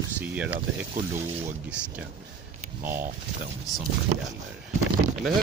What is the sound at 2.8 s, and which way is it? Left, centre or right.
Speech, right.